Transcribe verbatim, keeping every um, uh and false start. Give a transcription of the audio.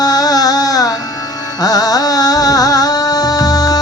आ.